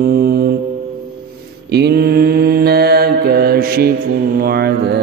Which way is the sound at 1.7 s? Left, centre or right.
Right.